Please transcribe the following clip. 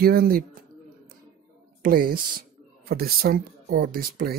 Given the place for the sump or this place.